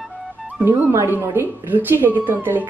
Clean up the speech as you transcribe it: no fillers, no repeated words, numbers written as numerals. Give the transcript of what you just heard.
ನೀವು ಮಾಡಿ ನೋಡಿ, ರುಚಿ ಹೇಗಿತ್ತು ಅಂತೇಳಿ.